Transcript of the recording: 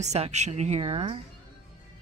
Section here.